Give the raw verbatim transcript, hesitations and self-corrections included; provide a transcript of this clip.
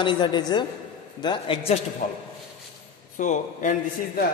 Is that is the exhaust valve. So, and this is the.